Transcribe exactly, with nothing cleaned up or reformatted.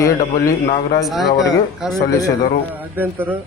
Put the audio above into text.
A W Nagaraj ಅವರಿಗೆ ಸಲ್ಲಿಸಿದರು. ಅಭ್ಯಂತರ.